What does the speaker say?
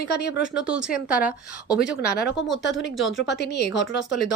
ভূমিকা নিয়ে প্রশ্ন তুলছেন তারা। অভিযোগ, নানা রকম অত্যাধুনিক যন্ত্রপাতি নিয়ে ঘটনাস্থলে।